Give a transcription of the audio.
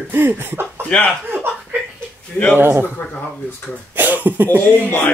Yeah. It does look like a Hot Wheels car. Yep. Oh my.